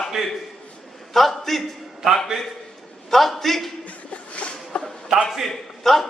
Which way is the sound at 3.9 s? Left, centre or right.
Left.